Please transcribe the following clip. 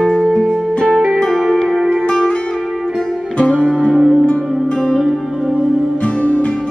(no speech)